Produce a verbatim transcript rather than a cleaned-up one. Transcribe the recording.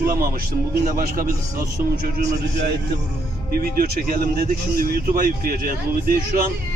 Bulamamıştım. Bugün de başka bir dostumun çocuğunu rica ettim. Bir video çekelim dedik. Şimdi YouTube'a yükleyeceğiz bu videoyu. Şu an.